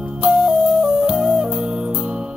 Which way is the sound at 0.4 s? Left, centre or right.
Right.